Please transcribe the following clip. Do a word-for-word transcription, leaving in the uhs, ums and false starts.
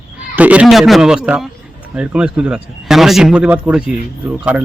তো এটা নিয়ে আপনার এরকম অবস্থা, এরকম স্কুল আছে। জানাচ্ছেন? করেছি, প্রতিবাদ করেছি তো কারেন্ট।